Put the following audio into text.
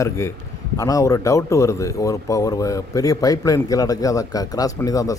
இருக்குது. ஆனால் ஒரு டவுட்டு வருது. ஒரு பெரிய பைப் லைன் கீழே கிடக்கு. அதை கிராஸ் பண்ணி தான் அந்த.